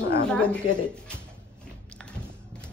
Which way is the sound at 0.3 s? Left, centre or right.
Centre.